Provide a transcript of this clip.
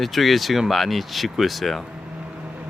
이쪽에 지금 많이 짓고 있어요.